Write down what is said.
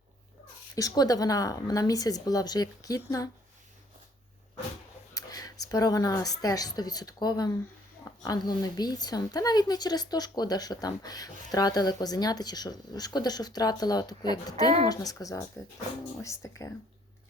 І шкода, вона місяць була вже як кітна. Спарована з теж 100% англонубійцем. Та навіть не через то шкода, що там втратили козеняти, чи що. Шкода, що втратила таку як дитину, можна сказати. То ось таке.